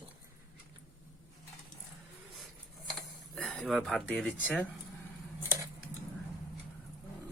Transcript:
এবার ভাত দিয়ে দিচ্ছে।